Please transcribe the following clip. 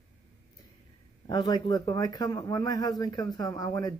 I was like, look, when my husband comes home, I want to